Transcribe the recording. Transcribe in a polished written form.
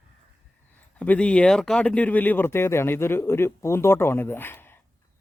അപ്പോൾ ഇത് ഈ ഏർക്കാടിന്റെ ഒരു വലിയ പ്രത്യേകതയാണ്. ഇതൊരു പൂന്തോട്ടമാണിത്.